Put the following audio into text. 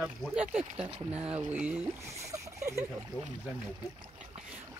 Jako ettako naawe. Omuzannyo gwo.